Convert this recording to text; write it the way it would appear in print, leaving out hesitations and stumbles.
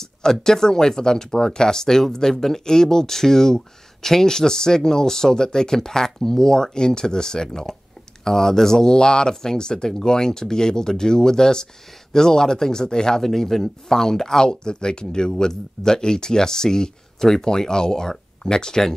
A different way for them to broadcast. They've been able to change the signal so that they can pack more into the signal. There's a lot of things that they're going to be able to do with this. There's a lot of things that they haven't even found out that they can do with the ATSC 3.0 or Next Gen.